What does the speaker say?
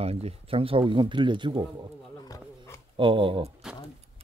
이제 장수하고 이건 빌려주고.